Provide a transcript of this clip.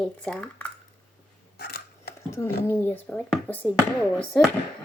Яйця. Хто не вміє збивати, посиділося.